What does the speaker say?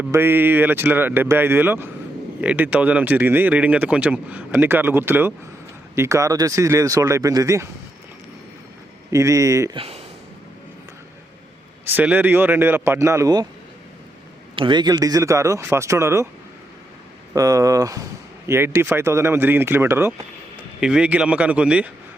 70,000 చిల్లర, 75,000, 80,000 ఏమో తిరిగింది. రీడింగ్ అయితే కొంచెం అన్ని కార్లు గుర్తులేవు. ఈ కార్ వచ్చేసి లేదు, సోల్డ్ అయిపోయింది ఇది. ఇది Celerio 2014 vehicle, diesel car, first owner, 85,000 ఏమో తిరిగింది కిలోమీటరు. ఈ వెహికల్ అమ్మకానికి ఉంది.